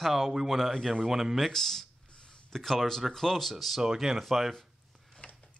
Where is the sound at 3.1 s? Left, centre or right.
Centre.